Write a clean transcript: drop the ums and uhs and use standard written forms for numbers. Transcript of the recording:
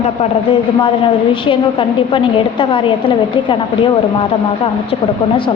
படுறது, இது மாதிரியான ஒரு விஷயங்கள் கண்டிப்பாக நீங்கள் எடுத்த காரியத்தில் வெற்றி காணக்கூடிய ஒரு மாதமாக அமைச்சு கொடுக்கணும்னு.